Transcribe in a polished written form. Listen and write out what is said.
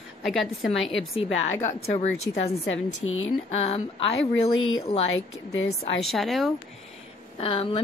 I got this in my Ipsy bag, October 2017. I really like this eyeshadow. Let